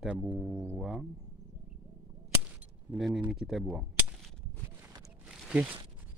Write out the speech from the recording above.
Kita buang. Kemudian ini kita buang. Oke.